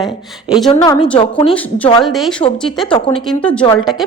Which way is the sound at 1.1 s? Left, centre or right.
Centre.